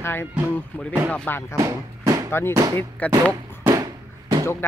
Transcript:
ถ่ายมึงบริเวณรอบบ้านครับผม ตอนนี้ก็ติดกระจก